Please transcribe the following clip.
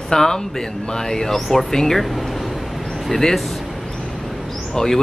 Thumb and my forefinger. See this? Oh, you